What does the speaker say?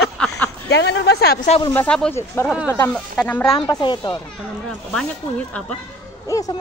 Jangan dulu basapu, saya belum basapu, baru habis tanam rampa saya torang. Tanam rampa. Banyak kunyit apa? Iya, semua.